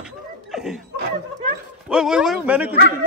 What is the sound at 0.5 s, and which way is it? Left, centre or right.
Laughter, centre.